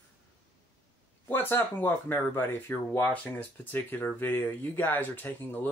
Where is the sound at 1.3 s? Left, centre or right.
Left.